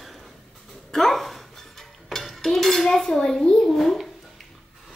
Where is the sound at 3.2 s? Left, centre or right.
Centre.